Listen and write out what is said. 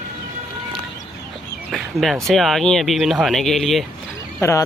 भैंसें आ गई हैं अभी भी नहाने के लिए। रात।